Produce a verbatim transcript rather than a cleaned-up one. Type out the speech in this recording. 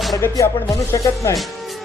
प्रगती आपण म्हणू शकत नाही.